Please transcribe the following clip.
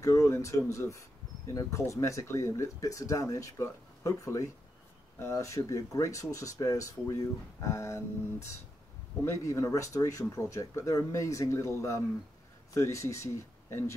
Girl in terms of, you know, cosmetically and bits of damage, but hopefully should be a great source of spares for you, and or maybe even a restoration project. But they're amazing little 30cc engine.